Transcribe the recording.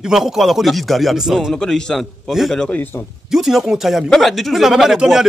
If una come come, una come dey eat garri abi sand. No, no, come dey eat sand. Forget garri, come dey eat sand. Do you think you come tire me? Pepper, the truth is, when my mama dey tell me how